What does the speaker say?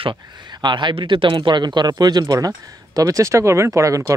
হয়। আর হাইব্রিডে তেমন পরাগায়ন করার প্রয়োজন পড়ে না, তবে চেষ্টা করবেন পরাগায়ন করার।